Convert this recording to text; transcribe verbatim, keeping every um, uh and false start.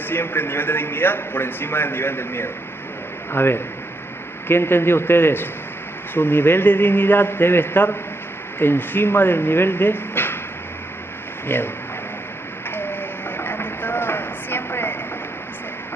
Siempre el nivel de dignidad por encima del nivel del miedo. A ver, ¿qué entendió usted de eso? Su nivel de dignidad debe estar encima del nivel de miedo. Eh, ante todo, siempre, o sea,